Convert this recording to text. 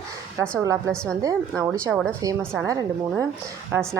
Rasgulla plus வந்து ஒடிஷாவோட ஃபேமஸான 2-3.